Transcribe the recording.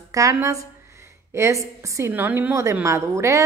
Canas es sinónimo de madurez.